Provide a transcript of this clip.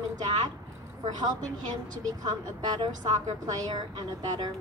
And Dad for helping him to become a better soccer player and a better